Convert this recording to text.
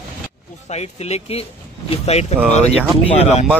उस साइड से लेके इस साइड तक हमारा एक रूम यहाँ पे ये आ रहा है। लंबा।